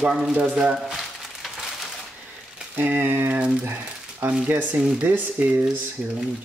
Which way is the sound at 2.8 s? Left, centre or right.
Right.